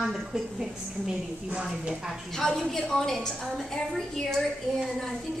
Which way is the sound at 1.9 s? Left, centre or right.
Centre.